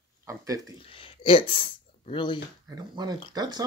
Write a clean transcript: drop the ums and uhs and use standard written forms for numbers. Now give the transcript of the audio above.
I'm 50. It's really... I don't want to... That's